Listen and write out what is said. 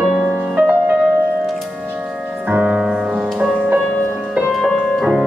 (no speech)